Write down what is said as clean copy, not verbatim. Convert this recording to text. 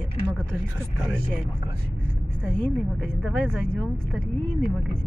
Много туристов приезжает. Магазин. Старинный магазин. Давай зайдем в старинный магазин.